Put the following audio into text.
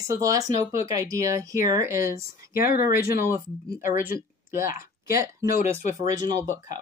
So the last notebook idea here is get noticed with original book cover.